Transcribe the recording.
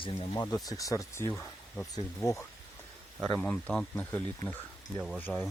Нема до цих сортів, до цих двох ремонтантних елітних, я вважаю.